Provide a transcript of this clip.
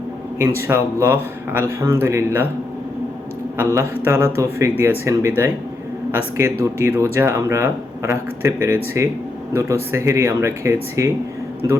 ইনশাআল্লাহ, আলহামদুলিল্লাহ, আল্লাহ তাআলা তৌফিক দিয়েছেন বিদায় আজকে দুটি রোজা আমরা রাখতে পেরেছি, দুটো সেহরি আমরা খেয়েছি।